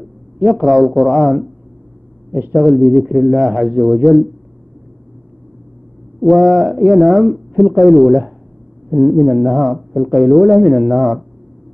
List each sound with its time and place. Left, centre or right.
0.0 s a man's voice: centre
2.5 s a man's voice: centre
6.2 s a man's voice: centre